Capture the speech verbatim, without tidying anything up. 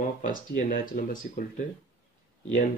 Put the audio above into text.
First n natural numbers equal to n.